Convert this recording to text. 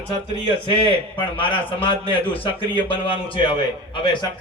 ક્ષત્રિય છે, પણ મારા સમાજને હજુ સક્રિય બનવાનું છે. હવે.